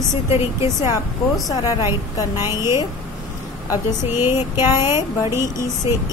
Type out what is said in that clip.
इसी तरीके से आपको सारा राइट करना है ये। अब जैसे ये क्या है, बड़ी ई से।